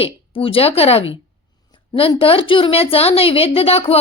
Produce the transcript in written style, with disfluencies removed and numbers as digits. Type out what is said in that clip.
पूजा करावी. नंतर चुरम्याचा नैवेद्य दाखवा.